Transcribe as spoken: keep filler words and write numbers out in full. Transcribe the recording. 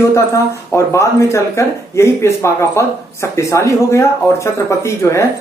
होता था और बाद में चलकर यही पेशवा का पद शक्तिशाली हो गया और छत्रपति जो है।